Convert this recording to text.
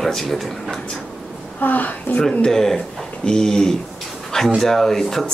벌어지게 되는 거죠. 그럴 때 이 환자의